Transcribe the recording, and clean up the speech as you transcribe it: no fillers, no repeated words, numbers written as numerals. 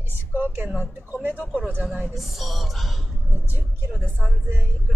石川県なんて米どころじゃないですか。そうだ。 10キロで3000円いく